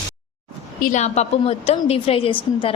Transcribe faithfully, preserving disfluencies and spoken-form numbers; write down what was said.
ఇలా పప్పు మొత్తం డీప్ ఫ్రై చేసుకున్న తర్వాత.